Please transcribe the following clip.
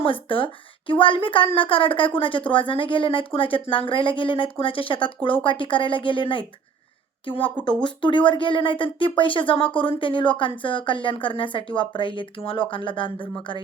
समजतं की वाल्मिक अण्णा कराड काय कुणाच्यात रोजानं गेले नाहीत, कुणाच्यात नांगरायला गेले नाहीत, कुणाच्या शेतात कुळवकाठी करायला गेले नाहीत किंवा कुठं ऊसतुडीवर गेले नाहीत आणि ती पैसे जमा करून त्यांनी लोकांचं कल्याण करण्यासाठी वापरायलेत किंवा लोकांना दानधर्म करायला.